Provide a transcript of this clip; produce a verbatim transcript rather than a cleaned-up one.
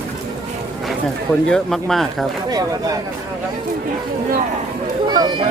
เนี่ยคนเยอะมาก ๆ ครับ